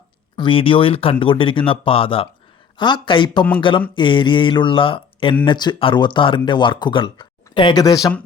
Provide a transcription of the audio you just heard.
വീഡിയോയിൽ കണ്ടുകൊണ്ടിരിക്കുന്ന പാത, ആ കയ്പമംഗലം ഏരിയയിലുള്ള NH 66-ന്റെ വർക്കുകൾ ഏകദേശം